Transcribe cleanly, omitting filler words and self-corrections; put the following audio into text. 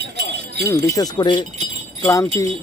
বিশেষ করে ক্লান্তি।